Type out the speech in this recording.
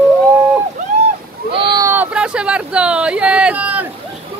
O, proszę bardzo, jest!